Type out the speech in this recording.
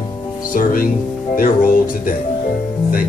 Serving their role today. Thank